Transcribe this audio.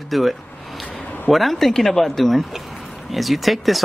Do it. What I'm thinking about doing is you take this